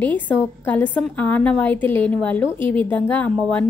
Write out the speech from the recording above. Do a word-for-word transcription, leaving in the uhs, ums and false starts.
So కలసం ఆనవాయితీ లేని వాళ్ళు ఈ విధంగా అమ్మవారిని.